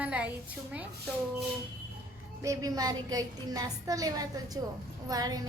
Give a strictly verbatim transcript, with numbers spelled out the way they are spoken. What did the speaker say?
લાવી છું મેં. તો બેબી મારી ગઈ હતી નાસ્તો લેવા, તો જો વાળીને.